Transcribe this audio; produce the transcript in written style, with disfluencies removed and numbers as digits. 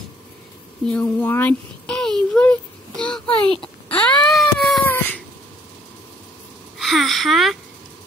You want every ah! Ha ha.